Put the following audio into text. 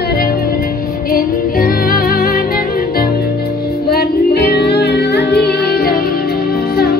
എന്താനന്ദം വർണ്യാതീതം.